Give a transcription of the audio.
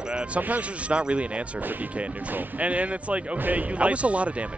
Sometimes there's just not really an answer for DK in neutral. And it's like, okay, you That was a lot of damage.